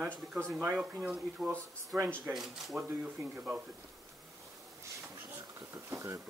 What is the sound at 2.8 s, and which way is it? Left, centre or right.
Speech, right.